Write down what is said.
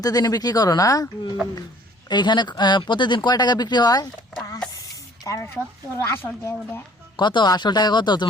প্রতিদিন বিক্রি করো না? এইখানে প্রতিদিন কয় টাকা বিক্রি হয়? 5, 13, 70, আসল দেয় ওটা। কত আসল টাকা কত?